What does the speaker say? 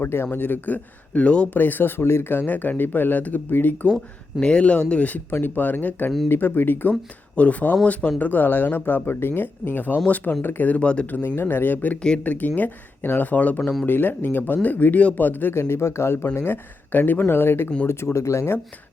அமைஞ்சிருக்கு. லோ ப்ரைஸாக சொல்லியிருக்காங்க. கண்டிப்பாக எல்லாத்துக்கும் பிடிக்கும். நேரில் வந்து விசிட் பண்ணி பாருங்கள், கண்டிப்பாக பிடிக்கும். ஒரு ஃபார்ம் ஹவுஸ் பண்ணுறதுக்கு ஒரு அழகான ப்ராப்பர்ட்டிங்க. நீங்கள் ஃபார்ம் ஹவுஸ் பண்ணுறதுக்கு எதிர்பார்த்துட்டு இருந்தீங்கன்னா, நிறைய பேர் கேட்டிருக்கீங்க, என்னால் ஃபாலோ பண்ண முடியல. நீங்கள் வந்து வீடியோ பார்த்துட்டு கண்டிப்பாக கால் பண்ணுங்கள். கண்டிப்பாக நல்ல ரேட்டுக்கு முடிச்சு கொடுக்கலாங்க.